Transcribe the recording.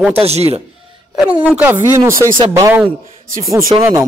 Pombagira. Eu nunca vi, não sei se é bom, se funciona ou não.